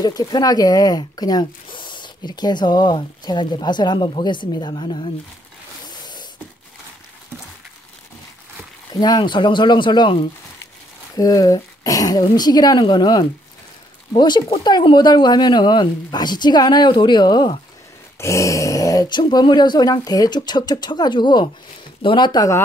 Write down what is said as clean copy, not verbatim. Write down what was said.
이렇게 편하게 그냥 이렇게 해서 제가 이제 맛을 한번 보겠습니다만은 그냥 설렁설렁설렁 그 음식이라는 거는 무엇이 꽃 달고 뭐 달고 하면은 맛있지가 않아요. 도리어 대충 버무려서 그냥 대충 척척 쳐가지고 넣어놨다가.